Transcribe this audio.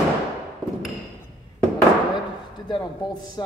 That's good. Did that on both sides.